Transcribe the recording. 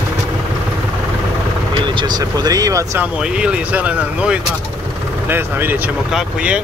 Ili će se podrivat samo ili zelena gnojidba, ne znam, vidjet ćemo kako je.